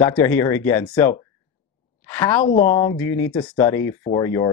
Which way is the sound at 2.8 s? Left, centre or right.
Centre.